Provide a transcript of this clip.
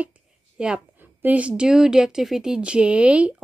Yep. Please do the activity J.